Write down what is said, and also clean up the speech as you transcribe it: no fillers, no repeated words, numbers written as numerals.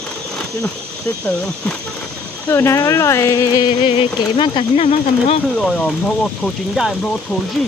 Thế nó, thế tờ. Ừ, nó loại cái mang cái nào mang cái mò. Rồi, mà ô tô chính đại, mà ô tô gì.